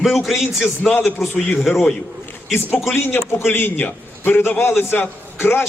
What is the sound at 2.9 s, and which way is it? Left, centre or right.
A man's voice, left.